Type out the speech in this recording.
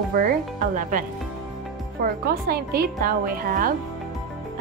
Over 11. For cosine theta, we have